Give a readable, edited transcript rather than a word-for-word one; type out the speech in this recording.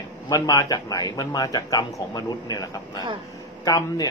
มันมาจากไหนมันมาจากกรรมของมนุษย์เนี่ยแหละครับนะ กรรมเนี่ย